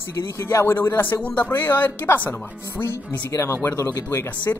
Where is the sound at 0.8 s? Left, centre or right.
Left.